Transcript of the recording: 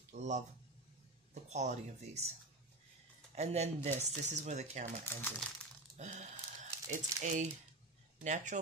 Love the quality of these. And then this is where the camera ended. It's a natural